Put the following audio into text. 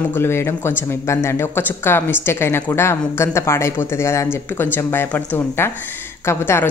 ముగ్గులు వేయడం కొంచెం ఇబ్బంది అండి. ఒక్క చుక్క మిస్టేక్ అయినా కూడా ముగ్గంతా పాడైపోతుంది కదా అని చెప్పి కొంచెం భయపడుతూ ఉంటా. కాకపోతే ఆ రోజు.